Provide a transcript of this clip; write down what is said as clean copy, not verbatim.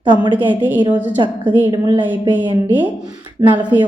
తమ్ముడికి అయితే ఈరోజు చక్కగా ఇడుముళ్ళు అయిపోయాయండి. 41.